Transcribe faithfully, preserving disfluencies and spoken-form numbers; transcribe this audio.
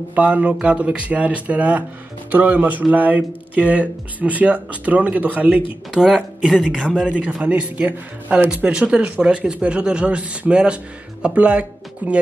Πάνω, κάτω, δεξιά, αριστερά, τρώει, μασουλάει και στην ουσία στρώνει και το χαλίκι. Τώρα είδε την κάμερα και εξαφανίστηκε, αλλά τις περισσότερες φορές και τις περισσότερες ώρες της ημέρας απλά κουνιέται.